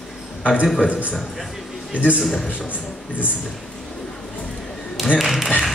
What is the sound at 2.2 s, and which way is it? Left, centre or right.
Speech, centre.